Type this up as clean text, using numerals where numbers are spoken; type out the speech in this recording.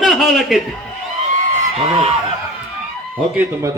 ಹಾಳಾಕೈತಿ. Okay, ತುಂಬಾ.